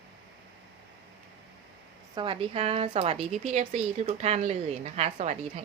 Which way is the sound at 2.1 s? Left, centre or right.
Right.